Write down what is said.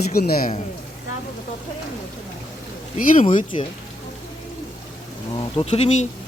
맛있겠네. 이 이름 뭐였지? 도트리미?